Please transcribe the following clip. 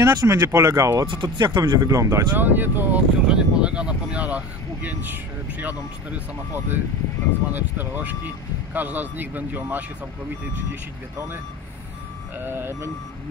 Na czym będzie polegało? Jak to będzie wyglądać? Realnie to obciążenie polega na pomiarach ugięć. Przyjadą cztery samochody, tak zwane czteroośki. Każda z nich będzie o masie całkowitej 32 tony.